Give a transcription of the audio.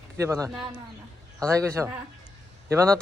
দিবা না? না না না। হাসাই কইছ? না। দিবা না।